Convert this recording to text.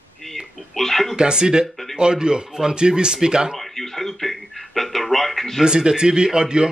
You can see the audio from TV speaker. He was hoping that the right This is the TV audio.